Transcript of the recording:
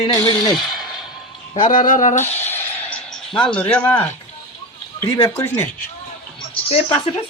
নাই, মেডি নাই। রা রা রা রা রা, মারলো রে আমাক। রিভাইভ করিস নে। এ পাশে পাশে।